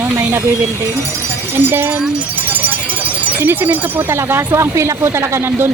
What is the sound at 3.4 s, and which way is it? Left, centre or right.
Speech, right.